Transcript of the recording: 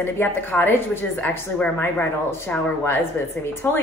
Gonna be at the cottage, which is actually where my bridal shower was, but it's gonna be totally